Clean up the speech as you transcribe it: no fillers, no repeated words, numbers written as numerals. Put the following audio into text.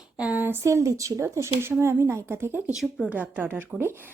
Sell দিচ্ছিল, তো সেই সময় আমি নাইকা থেকে কিছু প্রোডাক্ট অর্ডার করি।